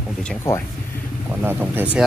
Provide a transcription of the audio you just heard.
Không thể tránh khỏi. Còn tổng thể xe.